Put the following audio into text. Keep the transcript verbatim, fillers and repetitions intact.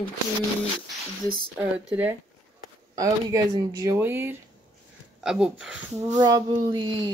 Conclude this uh, today. I hope you guys enjoyed. I will probably.